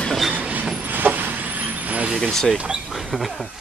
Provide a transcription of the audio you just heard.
And as you can see.